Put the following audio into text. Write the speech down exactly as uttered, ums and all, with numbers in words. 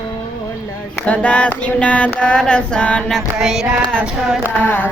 સદાશિવના દર્શન કર્યા સદા.